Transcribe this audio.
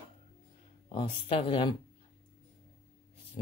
Ostavljam.